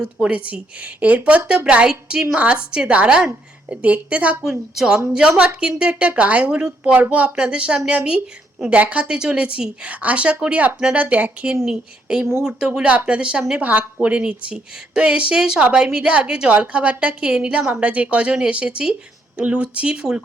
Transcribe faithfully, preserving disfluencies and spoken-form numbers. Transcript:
পড়েছি। এরপর তো ব্রাইড টিম আসছে, দাঁড়ান দেখতে থাকুন। জমজমাট কিন্তু একটা গায়ে হলুদ পর্ব আপনাদের সামনে আমি দেখাতে চলেছি। আশা করি আপনারা দেখেননি, এই মুহূর্তগুলো আপনাদের সামনে ভাগ করে নিচ্ছি। তো এসে সবাই মিলে আগে জলখাবারটা খেয়ে নিলাম। আমরা যে কজন এসেছি, লুচি, ফুল।